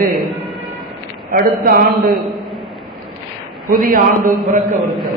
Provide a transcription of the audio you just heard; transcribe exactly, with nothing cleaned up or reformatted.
அடுத்த ஆண்டு புதிய ஆண்டு பிறக்கவிருக்கிறது.